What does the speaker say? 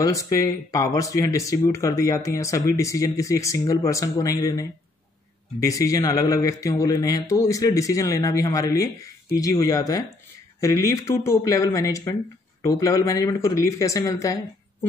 Levels पे powers जो है डिस्ट्रीब्यूट कर दी जाती हैं। सभी डिसीजन किसी एक सिंगल पर्सन को नहीं लेने, डिसीजन अलग अलग व्यक्तियों को लेने हैं, तो इसलिए डिसीजन लेना भी हमारे लिए ईजी हो जाता है। Relief to top level management, top level management को रिलीफ कैसे मिलता है?